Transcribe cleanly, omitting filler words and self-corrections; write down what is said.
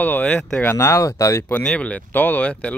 Todo este ganado está disponible, todo este.